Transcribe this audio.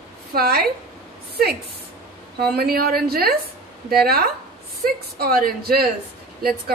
5, 6. How many oranges? There are 6 oranges. Let's